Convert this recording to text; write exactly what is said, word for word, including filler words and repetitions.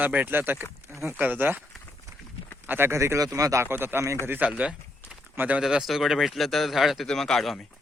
भेटलं तर कर्ज. आता घरी गेलो तुम्हाला दाखवतो. आता आम्ही घरी चाललोय. मध्ये मध्ये रस्त्यात कुठे भेटलं तर झाड, तिथे मग काढू आम्ही.